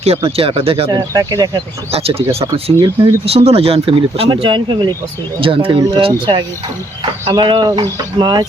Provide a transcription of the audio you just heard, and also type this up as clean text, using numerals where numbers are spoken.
কি আপনার চেহারাটা দেখাবেন? তাকে দেখাবো। আচ্ছা ঠিক আছে, আপনার সিঙ্গেল ফ্যামিলি পছন্দ না জয়েন্ট ফ্যামিলি পছন্দ? আমার জয়েন্ট ফ্যামিলি পছন্দ। কারণ Joint family পছন্দ। আমরা হচ্ছে আগে আমারও মা।